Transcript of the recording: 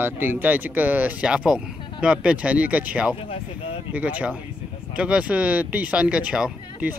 顶在这个狭缝，那变成一个桥，一个桥，这个是第三个桥，第。